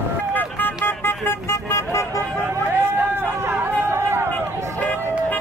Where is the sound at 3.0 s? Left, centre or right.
Right.